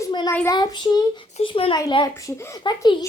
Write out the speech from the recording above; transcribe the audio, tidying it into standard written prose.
Jesteśmy najlepsi, jesteśmy najlepsi. Taki.